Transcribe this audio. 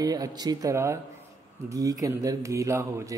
ये अच्छी तरह घी के अंदर गीला हो जाए।